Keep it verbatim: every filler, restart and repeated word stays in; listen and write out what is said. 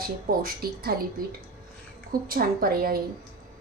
असे पौष्टिक थालीपीठ खूप छान पर्याय आहे.